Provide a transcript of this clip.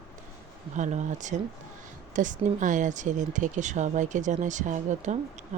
ভালো আছেন। তাসনিম আয়রা চ্যানেল থেকে সবাইকে জানাই স্বাগতম।